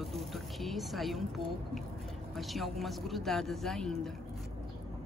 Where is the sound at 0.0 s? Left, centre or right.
Centre.